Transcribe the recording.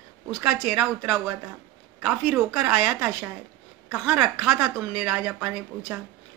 उसका चेहरा उतरा हुआ था। काफ़ी रोकर आया था शायद। कहाँ रखा था तुमने? राजप्पा ने पूछा।